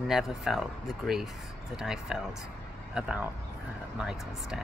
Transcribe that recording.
Never felt the grief that I felt about Michael's death.